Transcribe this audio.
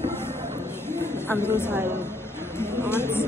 I'm so tired.